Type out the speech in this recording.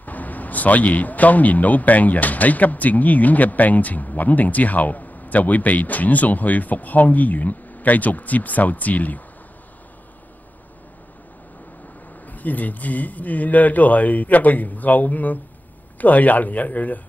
所以，當年老病人喺急症醫院嘅病情穩定之後，就會被轉送去復康醫院繼續接受治療。以前住醫院咧都係一個月唔夠咁咯，都係20零日嘅啫。